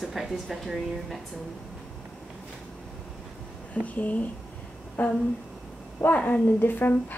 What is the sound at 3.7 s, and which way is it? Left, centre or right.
A woman's voice, left.